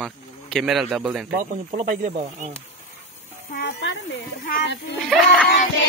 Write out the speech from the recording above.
కెమెరాలు దెబ్బలు తింటాయి. కొంచెం పుల్ల పైకి లే బావా.